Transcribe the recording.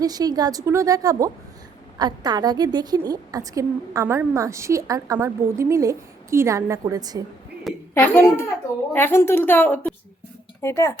সেই গাছগুলো দেখাবো। আর তার আগে দেখিনি আজকে আমার মাসি আর আমার বৌদি মিলে কি রান্না করেছে। এখন এখন তুলতে এটা।